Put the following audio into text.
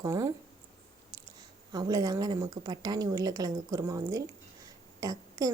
அவ்வளோதாங்க, நமக்கு பட்டாணி உருளைக்கிழங்கு குருமா வந்து டக்குன்னு.